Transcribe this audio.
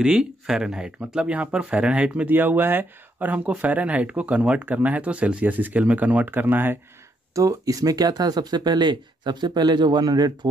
Fahrenheit, मतलब यहाँ पर फ़ारेनहाइट में दिया हुआ है और हमको फ़ारेनहाइट को कन्वर्ट करना है तो सेल्सियस स्केल में कन्वर्ट करना है। तो इसमें क्या था, सबसे पहले जो 104।